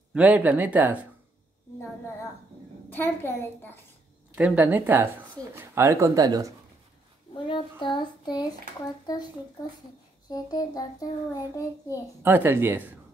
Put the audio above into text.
¿Nueve planetas? No, no, no. 10 planetas. ¿Tres planetas? Sí. A ver, contalos. 1, 2, 3, 4, 5, 6, 7, 8, 9, 10. ¿Dónde está el 10?